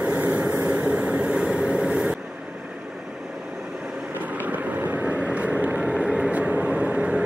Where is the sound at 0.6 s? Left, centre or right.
Centre.